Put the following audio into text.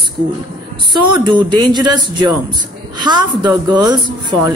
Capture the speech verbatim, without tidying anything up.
School. So do dangerous germs. Half the girls fall.